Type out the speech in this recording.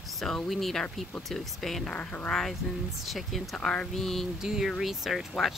So we need our people to expand our horizons, check into RVing, do your research, watch